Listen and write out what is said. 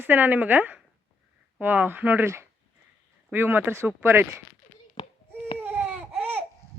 ನಾನು ನಿಮ್ಗೆ. ವಾವ್, ನೋಡ್ರಿ, ವ್ಯೂ ಮಾತ್ರ ಸೂಪರ್ ಐತಿ.